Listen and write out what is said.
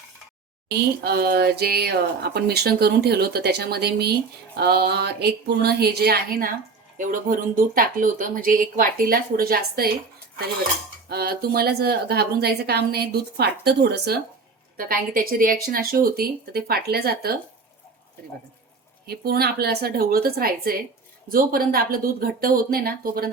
मी जे आपण मिश्रण करून ठेवलं होतं त्याच्यामध्ये मी एक पूर्ण हे जे आहे ना एवढं भरून दूध टाकलं होतं, म्हणजे एक वाटीला थोडं जास्त आहे. तरी बघा, तुम्हाला जर घाबरून जायचं काम नाही, दूध फाटतं थोडंसं, तर कारण की त्याची रिॲक्शन अशी होती तर ते फाटलं जातं. तरी बघा, हे पूर्ण आपल्याला असं ढवळतच राहायचंय, जोपर्यंत आपलं दूध घट्ट होत नाही ना तोपर्यंत.